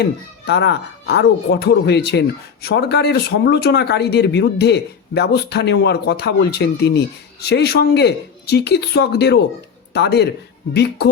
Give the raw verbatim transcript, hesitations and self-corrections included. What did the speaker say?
তারা আরও কঠোর হয়েছেন। সরকারের সমালোচনাকারীদের বিরুদ্ধে ব্যবস্থা নেওয়ার কথা বলছেন তিনি। সেই সঙ্গে চিকিৎসকদেরও তাদের বিক্ষোভ।